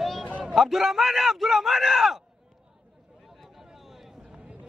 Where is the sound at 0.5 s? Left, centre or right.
Centre.